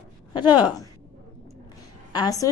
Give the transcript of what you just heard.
ર. આ શું?